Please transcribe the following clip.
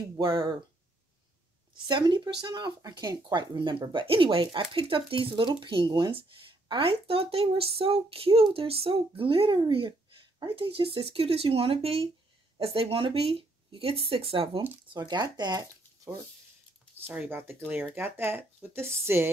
Were 70% off. I can't quite remember. But anyway, I picked up these little penguins. I thought they were so cute. They're so glittery. Aren't they just as cute as you want to be? As they want to be? You get 6 of them. So I got that for, sorry about the glare. I got that with the 6.